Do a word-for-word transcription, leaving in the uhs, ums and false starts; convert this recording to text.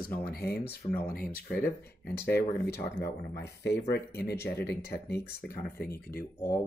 Is Nolan Hames from Nolan Hames Creative, and today we're gonna be talking about one of my favorite image editing techniques, the kind of thing you can do all